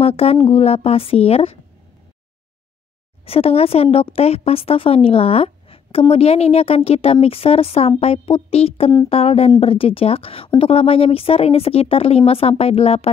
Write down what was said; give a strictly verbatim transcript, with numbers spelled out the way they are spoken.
Makan gula pasir, setengah sendok teh pasta vanila. Kemudian ini akan kita mixer sampai putih, kental, dan berjejak. Untuk lamanya mixer ini sekitar lima sampai delapan.